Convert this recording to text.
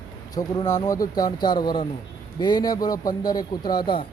છોકરું નાનું હતું, 3-4 વર્ષનું. બેયને બોલો 15 કૂતરા હતા.